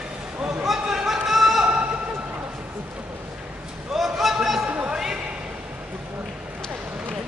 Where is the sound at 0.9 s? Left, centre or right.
Centre.